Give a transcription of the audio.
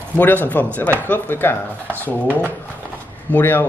Model sản phẩm sẽ phải khớp với cả số model.